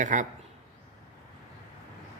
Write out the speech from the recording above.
นะครับ